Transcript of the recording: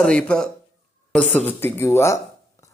അറിയിപ്പ് ശ്രദ്ധിക്കുക.